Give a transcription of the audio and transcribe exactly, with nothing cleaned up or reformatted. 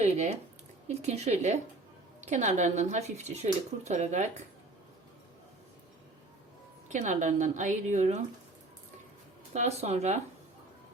Şöyle ilkin şöyle kenarlarından hafifçe şöyle kurtararak kenarlarından ayırıyorum. Daha sonra.